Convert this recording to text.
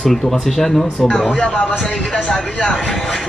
Sulto kasi siya, no? Sobra. Kuya, babasahin kita, sabi niya.